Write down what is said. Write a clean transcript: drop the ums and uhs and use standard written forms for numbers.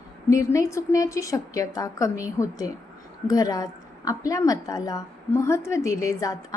निर्णय चुकण्याची शक्यता कमी होते. घरात आपल्या मताला महत्त्व दिले जात.